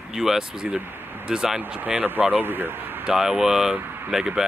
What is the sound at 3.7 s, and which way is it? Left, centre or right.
Speech, right.